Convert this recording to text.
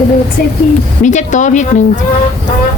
กระโดดใส่พี่ มีจักโตพริกหนึ่ง